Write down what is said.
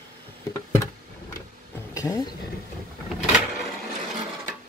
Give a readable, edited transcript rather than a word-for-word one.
Okay.